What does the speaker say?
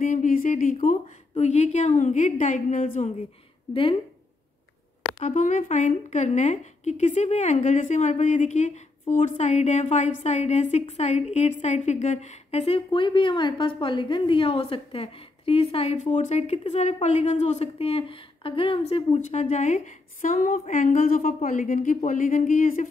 दें बी से डी को, तो ये क्या होंगे, डायगोनल्स होंगे। Then अब हमें फाइंड करना है कि किसी भी एंगल, जैसे हमारे पास ये देखिए 4 साइड है, 5 साइड है, 6 side, 8 side figure, ऐसे कोई भी हमारे पास पॉलीगन दिया हो सकता है, 3 साइड, 4 साइड, कितने सारे पॉलीगन्स हो सकते हैं। अगर हमसे पूछा जाए sum of angles of a polygon की, पॉलीगन की जैसे।